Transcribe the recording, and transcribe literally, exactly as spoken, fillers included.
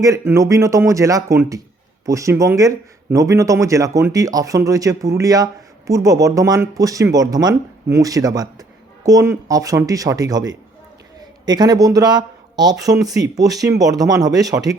নবীনতম জেলা কোনটি? পশ্চিমবঙ্গের নবীনতম জেলা কোনটি? অপশন রয়েছে পুরুলিয়া, পূর্ব বর্ধমান, পশ্চিম বর্ধমান, মুর্শিদাবাদ। কোন অপশনটি সঠিক হবে? এখানে বন্ধুরা, অপশন সি পশ্চিম বর্ধমান হবে সঠিক।